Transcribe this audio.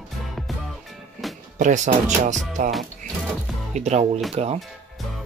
Presa aceasta hidraulică.